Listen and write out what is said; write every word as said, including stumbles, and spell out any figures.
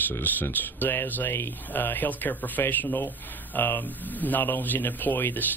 Since As a uh, healthcare professional, um, not only as an employee of the